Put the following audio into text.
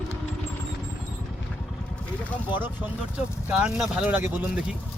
এইরকম বরফ সৌন্দর্য কার না ভালো লাগে বলুন দেখি।